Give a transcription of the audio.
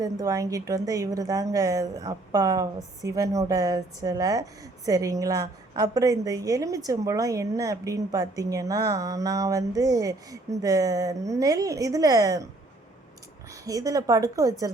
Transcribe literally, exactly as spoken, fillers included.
இருந்து வாங்கிட்டு வந்த இவர் தாங்க அப்பா சிவனோட சிலை, சரிங்களா? அப்புறம் இந்த எலுமிச்சம்பழம் என்ன அப்படின்னு பார்த்தீங்கன்னா, நான் வந்து இந்த நெல் இதில் இதில் படுக்க வச்சிருந்தேன்.